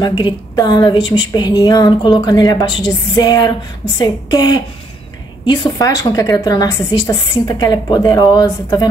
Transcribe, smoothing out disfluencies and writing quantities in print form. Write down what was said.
Gritando, a vítima esperneando, colocando ele abaixo de zero, não sei o quê. Isso faz com que a criatura narcisista sinta que ela é poderosa, tá vendo?